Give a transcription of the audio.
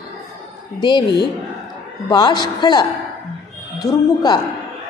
Devi Bashkala Durmukha.